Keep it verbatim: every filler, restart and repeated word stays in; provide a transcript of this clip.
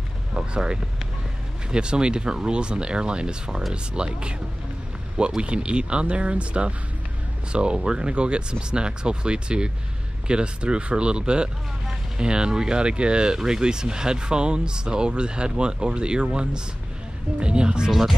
Oh, sorry. They have so many different rules on the airline as far as like what we can eat on there and stuff. So we're gonna go get some snacks, hopefully to get us through for a little bit. And we gotta get Wrigley some headphones, the over the head one, over the ear ones. And yeah, so let's.